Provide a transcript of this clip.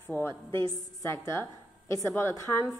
For this sector. It's about the time.